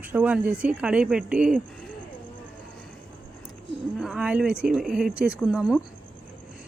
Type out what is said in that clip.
Stove on చేసి కడాయి పెట్టి oil వేసి హీట్ చేసుకుందాము.